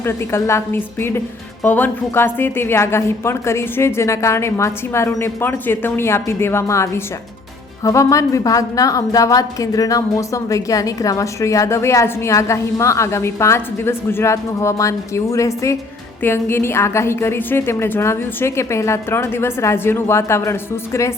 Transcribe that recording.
પ્રતિ કલાકની સ્પીડ પવન ફૂંકાશે તેવી આગાહી પણ કરી છે, જેના કારણે માછીમારોને પણ ચેતવણી આપી દેવામાં આવી છે. હવામાન વિભાગના અમદાવાદ કેન્દ્રના મોસમ વૈજ્ઞાનિક રામાશ્રય યાદવે આજની આગાહીમાં આગામી 5 દિવસ ગુજરાતનું હવામાન કેવું રહેશે તે અંગેની આગાહી કરી છે. તેમણે જણાવ્યું છે કે પહેલા 3 દિવસ રાજ્યનું વાતાવરણ શુષ્ક રહેશે.